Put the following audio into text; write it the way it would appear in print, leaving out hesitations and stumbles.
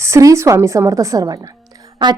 श्री स्वामी समर्थ सर्वांना.